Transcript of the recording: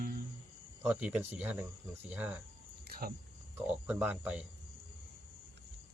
ม พอตีเป็น451 145 ครับ ก็ออกเพื่อนบ้านไป